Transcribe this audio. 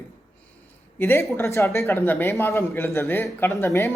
இதே குற்றச்சாட்டு கடந்த மே மாதம் எழுந்தது. கடந்த மே